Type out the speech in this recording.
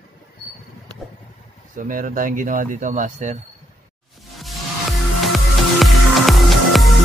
So meron tayong ginawa dito, master.